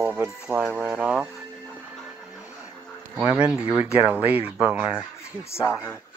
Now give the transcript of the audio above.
Would fly right off. Women, you would get a lady boner if you saw her.